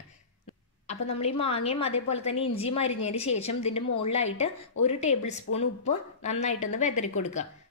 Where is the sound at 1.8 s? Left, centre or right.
Left.